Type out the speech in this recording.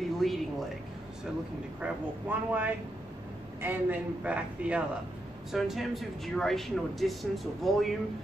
The leading leg. So looking to crabwalk one way and then back the other. So in terms of duration or distance or volume,